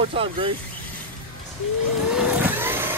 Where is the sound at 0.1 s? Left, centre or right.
Centre.